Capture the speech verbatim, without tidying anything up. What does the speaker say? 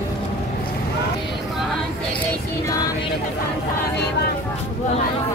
වහන්සේගේ නාමයට ප්‍රශංසා වේවා.